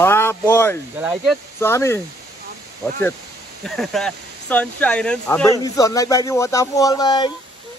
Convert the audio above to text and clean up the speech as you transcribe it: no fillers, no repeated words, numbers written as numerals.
Ah, boy. You like it? Sammy, watch it. Sun shining. I bring the sunlight by the waterfall, man.